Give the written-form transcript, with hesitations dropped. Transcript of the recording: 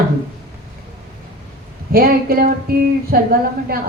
नाही. हे ऐकल्यावरती शल्वाला म्हणते.